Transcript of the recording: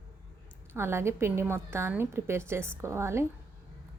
అలాగే పిండి మొత్తాన్ని ప్రిపేర్ చేసుకోవాలి.